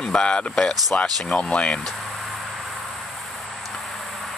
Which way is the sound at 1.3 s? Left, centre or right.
Centre.